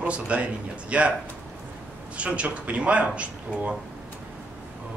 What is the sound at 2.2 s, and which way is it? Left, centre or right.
Speech, right.